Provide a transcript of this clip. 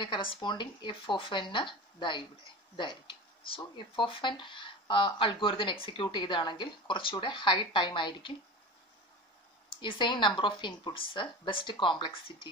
Corresponding F of N ഇതായി ഇവിടെ ഇതായിരിക്കും. So f of n algorithm execute ചെയ്താണെങ്കിൽ കുറച്ചുകൂടെ ഹൈ ടൈം ആയിരിക്കും. ഈ same number of inputs, best complexity.